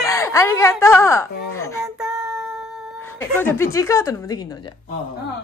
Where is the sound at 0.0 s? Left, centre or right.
Centre.